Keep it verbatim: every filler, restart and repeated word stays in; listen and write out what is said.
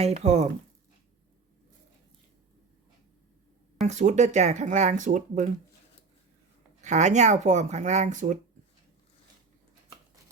พร้อม ล่างสุดเด้อจ้าข้างล่างสุดเบิ่ง ขายาวพร้อมข้างล่างสุด